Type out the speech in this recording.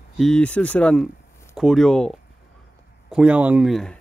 이 쓸쓸한 고려 공양왕릉에.